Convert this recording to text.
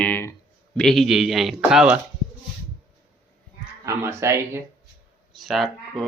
બેસી જઈ જાય ખાવા. આમાં સાઈ છે, શાક.